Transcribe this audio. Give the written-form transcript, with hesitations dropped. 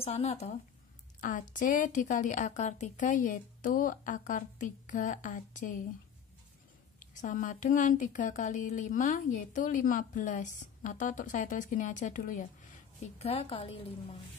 Sana toh. AC dikali akar 3 yaitu akar 3 AC. Sama dengan 3 kali 5 yaitu 15. Atau saya tulis gini aja dulu ya. 3 kali 5.